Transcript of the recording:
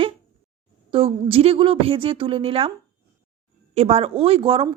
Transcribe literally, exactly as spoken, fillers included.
তো জিরেগুলো ভেজে তুলে নিলাম। এবার ওই গরম।